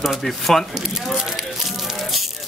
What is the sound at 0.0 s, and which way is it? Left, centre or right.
Speech, centre.